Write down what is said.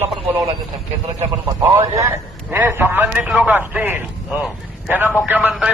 पण बोलावं लागेल साहेब, केंद्राच्या पण. हो, जे संबंधित लोक असतील त्यांना मुख्यमंत्री.